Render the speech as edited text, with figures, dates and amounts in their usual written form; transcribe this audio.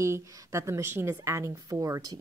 That the machine is adding 4 to